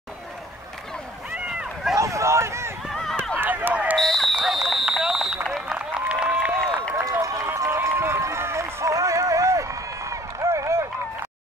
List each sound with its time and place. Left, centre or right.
2.0 s a sound: right
2.9 s run: centre
3.3 s run: right
4.0 s a sound: centre
5.0 s vehicle: centre
5.7 s applause: centre
6.0 s a sound: right
7.0 s run: right
7.9 s run: right
8.8 s run: right